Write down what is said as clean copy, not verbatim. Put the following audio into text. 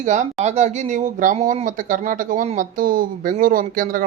ಈಗ ಹಾಗಾಗಿ ನೀವು ಗ್ರಾಮ ಒನ್ ಮತ್ತು ಕರ್ನಾಟಕ ಒನ್ ಮತ್ತು ಬೆಂಗಳೂರು ಒನ್ ಕೇಂದ್ರಗಳ.